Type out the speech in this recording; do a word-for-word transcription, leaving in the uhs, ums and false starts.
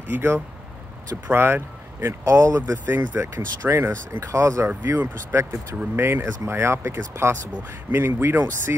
Ego, to pride, and all of the things that constrain us and cause our view and perspective to remain as myopic as possible, meaning we don't see